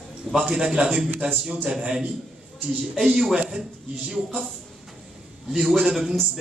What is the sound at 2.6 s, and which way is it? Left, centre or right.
Speech, centre.